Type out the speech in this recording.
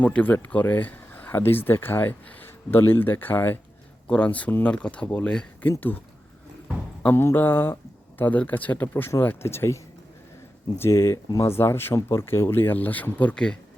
Motivate করে, হাদিস দেখায়, দলিল দেখায়, কোরআন সুন্নার কথা বলে। কিন্তু আমরা তাদের কাছে একটা প্রশ্ন রাখতে চাই যে মাজার সম্পর্কে, ওলি আল্লাহ সম্পর্কে।